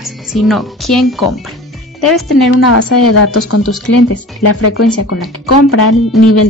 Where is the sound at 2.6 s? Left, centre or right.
Left.